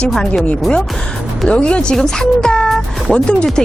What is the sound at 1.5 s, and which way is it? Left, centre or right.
A woman's voice, centre.